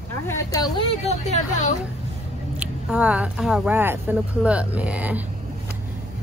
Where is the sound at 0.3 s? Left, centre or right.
Centre.